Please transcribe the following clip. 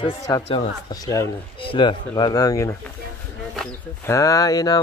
Siz charchamasdan. Ishlar bilan. Ishlar bardamgina. Ha, enam.